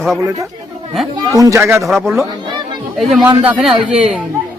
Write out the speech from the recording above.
ধরা পড়লো এটা? হ্যাঁ। কোন জায়গায় ধরা পড়লো? এই যে মন্দা আছে না, ওই যে।